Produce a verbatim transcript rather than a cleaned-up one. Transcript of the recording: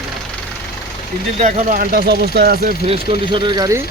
ইঞ্জিনটা এখনো আনটাচ অবস্থায় আছে, ফ্রেশ কন্ডিশনের গাড়ি।